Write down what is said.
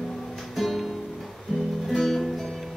(no speech)